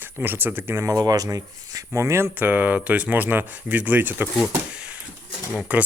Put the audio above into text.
Тому що це такий немаловажний момент. Тобто можна відлити таку, ну,